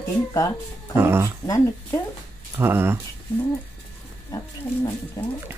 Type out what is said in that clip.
Nika. Na nikjok. Na apsan man·ja.